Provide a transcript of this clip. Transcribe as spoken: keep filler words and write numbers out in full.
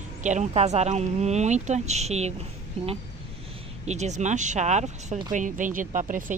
Que era um casarão muito antigo, né? E desmancharam, foi vendido para a prefeitura.